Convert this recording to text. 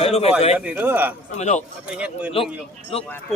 ลูก ไปเฮ็ดหมื่น ลูก ลูก